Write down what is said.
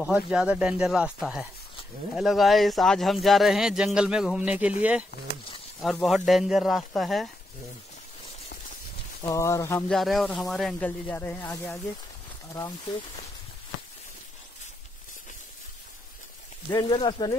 बहुत ज़्यादा डेंजर रास्ता है। हेलो गाइस, आज हम जा रहे हैं जंगल में घूमने के लिए और बहुत डेंजर रास्ता है। और हम जा रहे हैं और हमारे अंकल जी जा रहे हैं आगे आगे आराम से। डेंजर रास्ता नहीं।